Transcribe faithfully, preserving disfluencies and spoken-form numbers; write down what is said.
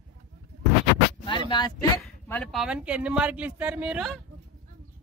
మరి మాస్టర్, మన పవన్ కి ఎన్ని మార్కులు ఇస్తారు మీరు?